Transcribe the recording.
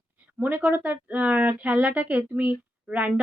মনে করো তার খেলনাটাকে তুমি র্যান্ডম।